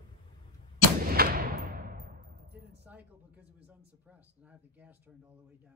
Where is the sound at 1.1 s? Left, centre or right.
Right.